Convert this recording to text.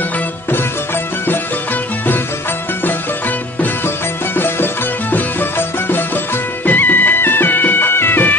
(no speech)